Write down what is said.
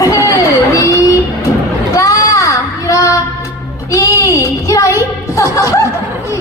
이, 라, 이라, 이, 히라이?